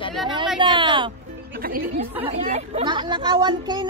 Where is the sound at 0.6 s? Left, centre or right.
Centre.